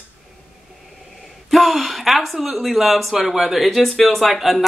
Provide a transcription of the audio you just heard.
Oh, absolutely love sweater weather. It just feels like a